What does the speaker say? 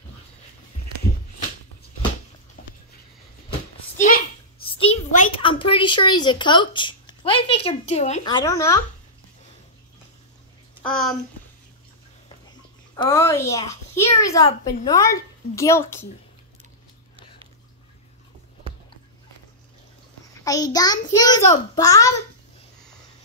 Steve Lake, I'm pretty sure he's a coach. What do you think you're doing? I don't know. Oh yeah, here is a Bernard Gilkey. Are you done? Here's a Bob.